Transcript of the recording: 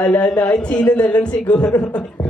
Na kahit sino na lang siguro.